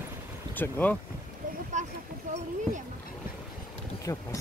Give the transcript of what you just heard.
Czego? Tego pasa po południu nie ma. Jakiego pasa?